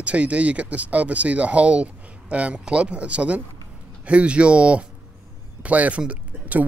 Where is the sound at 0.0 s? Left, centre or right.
Centre.